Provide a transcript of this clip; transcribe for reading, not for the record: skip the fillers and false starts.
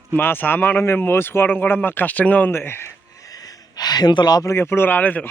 మా సామాను మేము మోసుకోవడం కూడా మాకు కష్టంగా ఉంది. ఇంత లోపలికి ఎప్పుడూ రాలేదు.